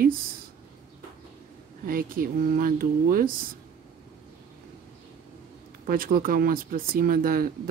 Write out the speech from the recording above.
Aí aqui, uma, duas. Pode colocar umas pra cima da